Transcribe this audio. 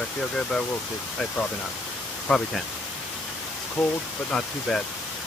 I feel good, but we'll see. I probably not. Probably can't. It's cold, but not too bad.